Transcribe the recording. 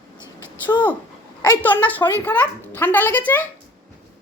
দেখছো? এই তোর না শরীর খারাপ, ঠান্ডা লেগেছে?